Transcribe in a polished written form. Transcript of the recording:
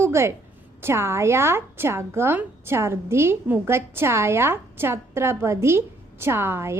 ഛായ, ഛഗം, ഛർദി, മുഖച്ഛായ, ഛത്രപതി, ഛായ.